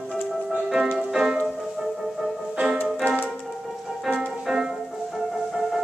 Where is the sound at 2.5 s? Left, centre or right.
Centre.